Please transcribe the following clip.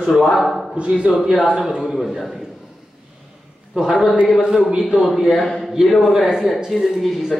शुरुआत खुशी से होती है, लास्ट में मजबूरी बन जाती है। तो हर बंदे के मन में उम्मीद तो होती है, ये लोग अगर ऐसी अच्छी जिंदगी जी सकते।